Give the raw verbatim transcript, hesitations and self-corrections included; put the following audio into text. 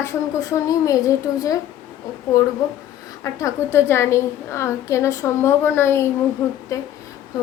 বাসন কোসনই মেজে টুজে করবো। আর ঠাকুর তো জানেই, কেনা সম্ভবও নয় এই মুহূর্তে।